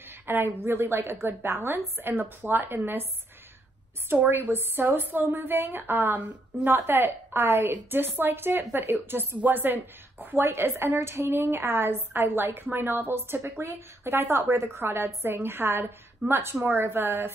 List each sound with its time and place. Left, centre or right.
0.3 s a woman's voice: right
4.3 s a woman's voice: right